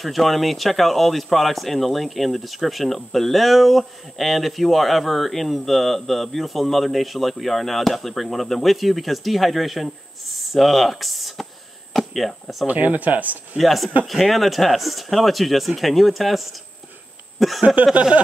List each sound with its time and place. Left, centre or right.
0.0 s speech: centre
12.6 s speech: right
13.6 s speech: centre
17.4 s a sound: centre
17.8 s speech: right